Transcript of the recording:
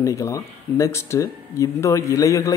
பண்ணிக்கலாம். நெக்ஸ்ட்டு இந்த இலைகளை.